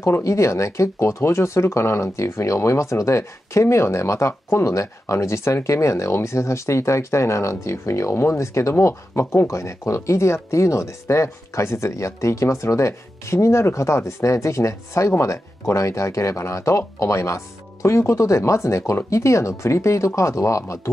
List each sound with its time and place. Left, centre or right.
0.0 s speech: left